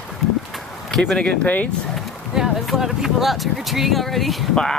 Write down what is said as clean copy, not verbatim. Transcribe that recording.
Keeping a good pace? Yeah, there's a lot of people out trick-or-treating already. Wow.